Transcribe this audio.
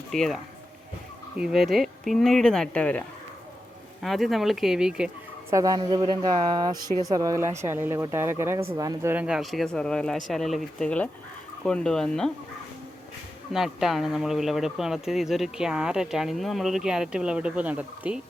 കിട്ടിയതാണ്. ഇവർ പിന്നീട് നട്ടവരാണ്. ആദ്യം നമ്മൾ KVK Sadanandapuram കാർഷിക സർവകലാശാലയിലെ, കൊട്ടാരക്കര സദാനന്ദപുരം കാർഷിക സർവകലാശാലയിലെ വിത്തുകൾ കൊണ്ടുവന്ന് നട്ടാണ് നമ്മൾ വിളവെടുപ്പ് നടത്തിയത്. ഇതൊരു ക്യാരറ്റാണ്. ഇന്ന് നമ്മളൊരു ക്യാരറ്റ് വിളവെടുപ്പ് നടത്തി.